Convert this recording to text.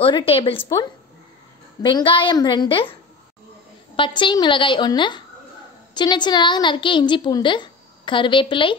1 table spoon, வெங்காயம் 2, பச்சை மிளகாய் 1, சின்ன சின்னதாக நறுக்கிய இஞ்சி பூண்டு, கருவேப்பிலை.